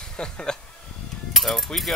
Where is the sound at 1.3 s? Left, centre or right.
Centre.